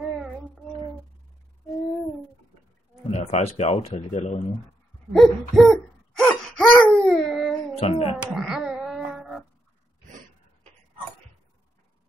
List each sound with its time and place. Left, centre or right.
3.0 s speech: left
5.1 s a sound: centre
6.9 s dog: centre
7.8 s speech: left
8.2 s wail: centre